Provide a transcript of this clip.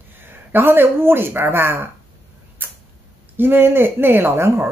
然后那屋里边吧，因为那老两口。